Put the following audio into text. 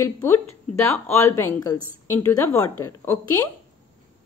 We'll put the all bangles into the water. Okay.